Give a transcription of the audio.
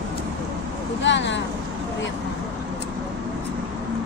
Куда она приехала?